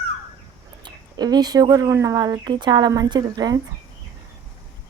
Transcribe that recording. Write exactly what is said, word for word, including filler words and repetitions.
ఇవి షుగర్ ఉన్న వాళ్ళకి చాలా మంచిది ఫ్రెండ్స్.